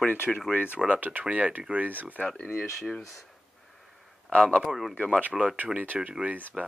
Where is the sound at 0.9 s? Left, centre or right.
Right.